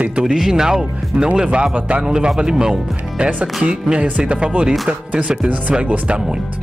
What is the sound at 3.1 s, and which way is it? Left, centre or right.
Music, right.